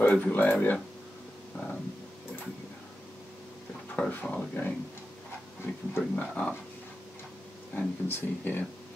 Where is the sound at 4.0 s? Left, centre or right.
Left.